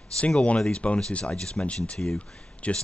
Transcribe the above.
single one of these bonuses I just mentioned to you just